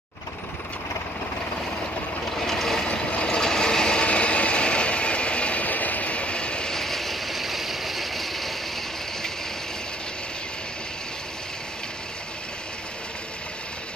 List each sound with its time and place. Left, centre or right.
2.3 s vehicle: centre
2.9 s a sound: left
6.7 s vehicle: centre